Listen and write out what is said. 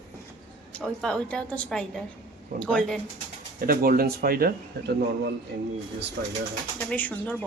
ওইটাও তো স্পাইডার। কোনটা? গোল্ডেন। এটা গোল্ডেন স্পাইডার, এটা নর্মাল এমনি যে স্পাইডার হয়। এটা বেশ সুন্দর।